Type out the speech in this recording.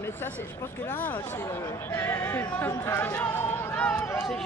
Mais ça, je pense que là, c'est C'est.